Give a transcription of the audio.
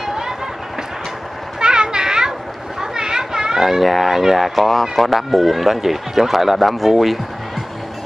Nhà có đám buồn đó anh chị, chứ không phải là đám vui.